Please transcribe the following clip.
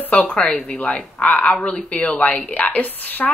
So crazy. Like, I really feel like it's shy.